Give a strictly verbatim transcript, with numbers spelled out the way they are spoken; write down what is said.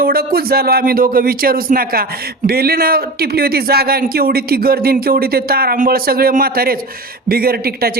एवढं कुच झालो आम्ही दोघं, विचारूच नका. बेलीनं टिपली होती जागा आणि केवढी ती गर्दी आणि केवढी ते तारांबळ, सगळे म्हातारेच बिगर तिकटाचे.